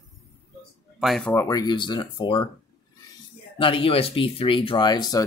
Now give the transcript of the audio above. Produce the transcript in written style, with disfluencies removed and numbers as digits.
Fine for what we're using it for. Not a USB 3 drive, so